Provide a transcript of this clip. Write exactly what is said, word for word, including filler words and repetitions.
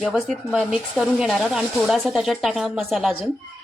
व्यवस्थित मिक्स करून घेणार आहोत आणि थोडासा त्याच्यात टाकणार मसाला अजून.